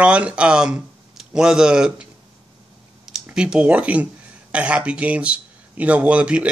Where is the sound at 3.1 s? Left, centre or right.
Centre.